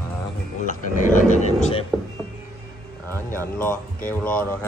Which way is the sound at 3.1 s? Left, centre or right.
Centre.